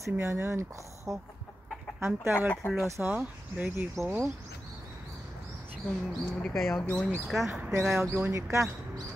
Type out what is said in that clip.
있으면은 꼭 암닭을 불러서 먹이고, 지금 우리가 여기 오니까, 내가 여기 오니까.